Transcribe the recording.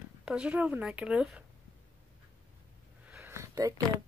Positive, negative. They give.